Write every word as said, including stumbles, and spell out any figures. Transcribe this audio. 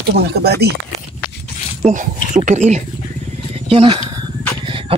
Ito mga kabady. Oh, super eel. Yan na.